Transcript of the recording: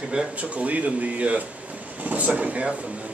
Came back, took a lead in the second half, and then.